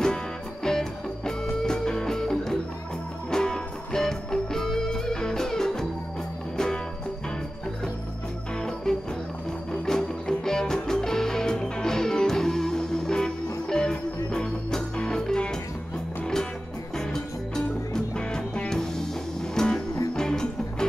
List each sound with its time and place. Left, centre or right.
0.7 s music: centre
8.5 s music: centre
16.9 s music: centre